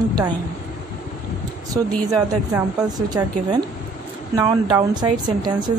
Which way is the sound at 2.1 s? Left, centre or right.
Centre.